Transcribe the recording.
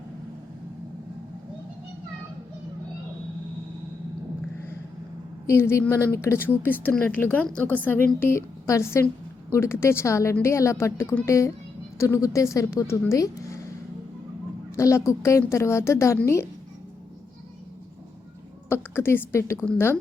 ఇది మనం ఇక్కడ చూపిస్తున్నట్లుగా ఒక 70% ఉడికితే చాలండి. అలా పట్టుకుంటే తునుగుతే సరిపోతుంది. అలా కుక్ అయిన తర్వాత దాన్ని పక్కకు తీసి పెట్టుకుందాం.